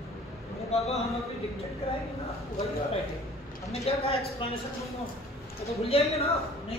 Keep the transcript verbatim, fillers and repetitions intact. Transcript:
अरे बाबा, हम अभी डिक्टेट कराएंगे ना आपको, वही वाला राइटिंग। हमने क्या कहा? Explanation going on, तो, तो भूल जाएंगे ना आप, नहीं।